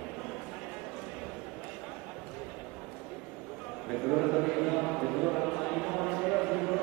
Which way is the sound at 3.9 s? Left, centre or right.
Centre.